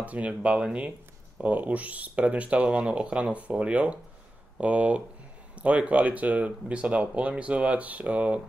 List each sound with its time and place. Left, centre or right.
0.0 s speech: right